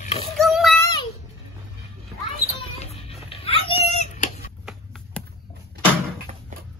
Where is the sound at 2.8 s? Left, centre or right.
Centre.